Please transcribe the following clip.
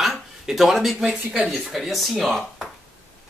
Então olha bem como é que ficaria. Ficaria assim, ó.